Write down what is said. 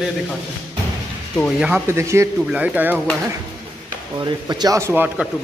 दिखाते हैं। तो यहाँ पे देखिए ट्यूबलाइट आया हुआ है और एक 50 वाट का।